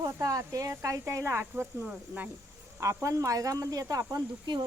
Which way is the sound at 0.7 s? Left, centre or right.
Right.